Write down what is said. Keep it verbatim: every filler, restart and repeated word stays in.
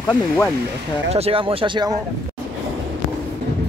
Buscando igual, o sea. Ya llegamos, ya llegamos.